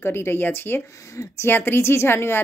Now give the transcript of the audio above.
કરી રહ્યા છીએ, જ્યાં 3 જાન્યુઆરી.